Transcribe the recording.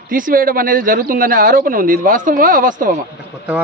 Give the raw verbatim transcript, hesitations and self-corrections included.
తీసివేయడం అనేది జరుగుతుందనే ఆరోపణ ఉంది. ఇది వాస్తవమా, అవాస్తవమా? కొత్త.